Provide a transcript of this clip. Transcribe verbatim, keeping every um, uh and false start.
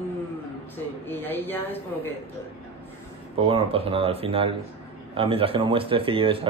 Sí, y ahí ya es como que... Pues bueno, no pasa nada, al final, ah, mientras que no muestres que lleves.